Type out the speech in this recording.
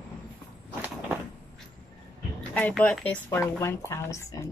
I bought this for 1,000.